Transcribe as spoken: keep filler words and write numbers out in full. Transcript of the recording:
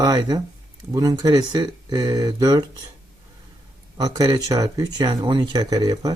A'ydı. Bunun karesi e, dört a kare çarpı üç, yani on iki a kare yapar.